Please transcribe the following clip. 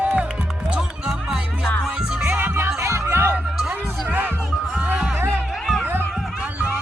ทุ่งคำใหม่เปรียบมวย 13 มกราคมชก 16 กุมภา ท่านรอ